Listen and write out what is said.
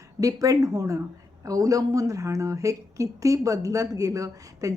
Depend होणं, अवलंबून राहणं हे किती बदलत गेलं.